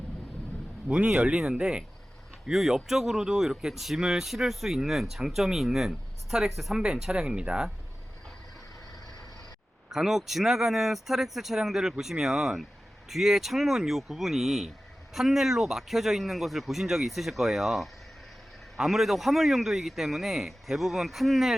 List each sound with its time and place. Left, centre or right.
0.9 s speech: centre
9.9 s speech: centre